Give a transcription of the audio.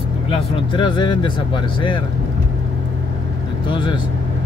Las fronteras deben desaparecer. Entonces,